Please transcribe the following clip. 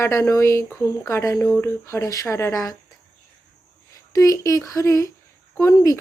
কাড়ানোয় ঘুম কাড়ানোর ভরা সারা রাত। তুই এ ঘরে কোন।